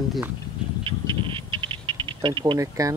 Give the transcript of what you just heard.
ទៀតតែភូនេះកាន់។